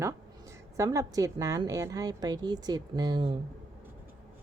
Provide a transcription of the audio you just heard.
เนาะ สำหรับ 7 นั้นแอดให้ไปที่ 71